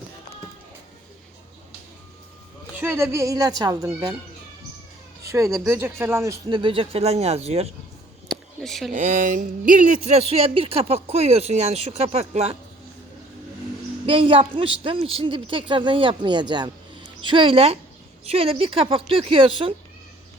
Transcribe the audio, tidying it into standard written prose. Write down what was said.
Şöyle bir ilaç aldım ben. Şöyle böcek falan, üstünde böcek falan yazıyor. Dur şöyle. 1 litre suya bir kapak koyuyorsun, yani şu kapakla. Ben yapmıştım. Şimdi bir tekrardan yapmayacağım. Şöyle bir kapak döküyorsun.